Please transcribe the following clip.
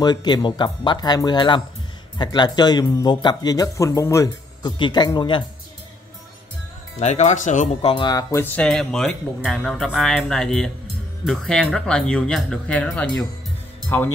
Kèm một cặp bass 20 25 hoặc là chơi một cặp duy nhất full 40, cực kỳ căng luôn nha. Đấy, các bác sở hữu một con QC MX 1500 AM này thì được khen rất là nhiều nha, được khen rất là nhiều. Hầu như.